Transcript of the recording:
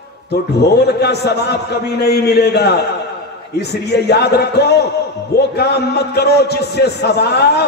तो ढोल का सवाब कभी नहीं मिलेगा। इसलिए याद रखो, वो काम मत करो जिससे सवाब।